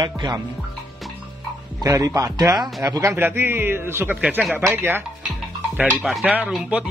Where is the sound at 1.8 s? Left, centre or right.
Right.